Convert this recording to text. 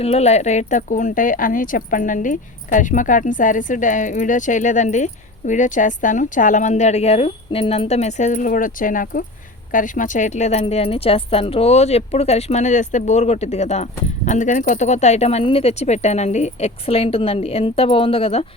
Rate తక్కువ ఉంటాయి అని చెప్పండి అండి. కరిష్మా కాటన్ శారీస్ వీడియో చేయలేదండి, వీడియో చేస్తాను. చాలామంది అడిగారు, నిన్నంతా మెసేజ్లు కూడా వచ్చాయి నాకు, కరిష్మా చేయట్లేదండి అని. చేస్తాను రోజు, ఎప్పుడు కరిష్మానే చేస్తే బోర్ కొట్టింది కదా, అందుకని కొత్త కొత్త ఐటమ్ అన్నీ తెచ్చి పెట్టానండి. ఎక్సలెంట్ ఉందండి, ఎంత బాగుందో కదా.